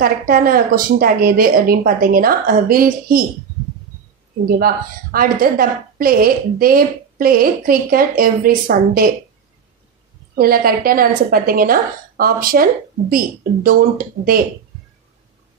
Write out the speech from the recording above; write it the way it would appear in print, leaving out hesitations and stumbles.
கரெக்டான question take எது அப்படின்னு பார்த்தீங்கன்னா will he. ஓகேவா? அடுத்து they play cricket every Sunday. இதில் கரெக்டான ஆன்சர் பார்த்தீங்கன்னா option B, don't they.